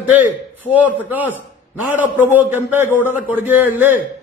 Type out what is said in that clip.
4th cross, ನಾಡಪ್ರಭು ಕೆಂಪೇಗೌಡರ ಕೊಡಿಗೆಹಳ್ಳಿ.